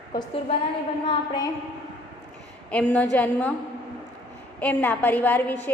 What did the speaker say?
કસ્તુરબાના નિબંધમાં આપણે એમનો જન્મ, એમના પરિવાર વિશે.